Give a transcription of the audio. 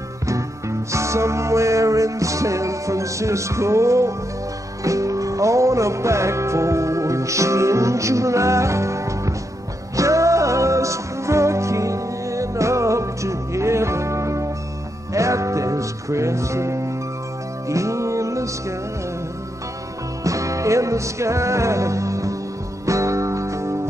Somewhere in San Francisco, on a back porch in July, just looking up to heaven at this crescent in the sky, in the sky.